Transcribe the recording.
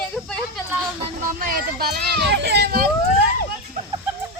ఎగిరిపోయే పిల్ల ఉందండి మా అమ్మాయి అయితే బలమే లేదు.